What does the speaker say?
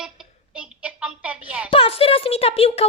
Gdzie są te wieże. Patrz, teraz mi ta piłka.